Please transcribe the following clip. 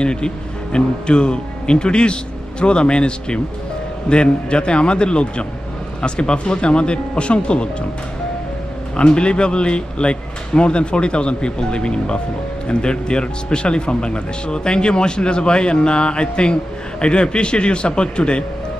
Community and to introduce through the mainstream, then যাতে আমাদের লোকজন, আজকে বাফলোতে আমাদের অসংখ্য লোকজন, unbelievably like more than 40,000 people living in Buffalo, and they are especially from Bangladesh. So thank you, Mohsin Reza Bhai, and I think I do appreciate your support today.